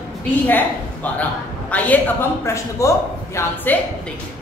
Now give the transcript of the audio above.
D है 12। आइए अब हम प्रश्न को ध्यान से देखें।